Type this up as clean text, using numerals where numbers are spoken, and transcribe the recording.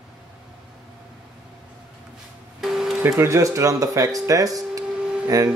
So it will just run the FACS test, and